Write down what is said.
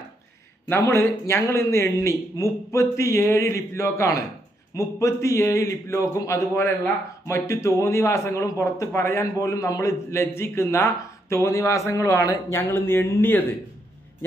ഞങ്ങൾ ഇന്ന് എണ്ണി 37 ലിപ് ലോക്കാണ്. 37 ലിപ് ലോക്കും അതുപോലെയുള്ള മറ്റു തോന്നിവാസങ്ങളും പുറത്ത് പറയാൻ പോലും നമ്മൾ ലജ്ജിക്കുന്ന തോന്നിവാസങ്ങളുമാണ് ഞങ്ങൾ ഇന്ന് എണ്ണിയത്.